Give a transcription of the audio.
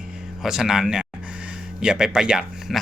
เพราะฉะนั้นเนี่ยอย่าไปประหยัดนะ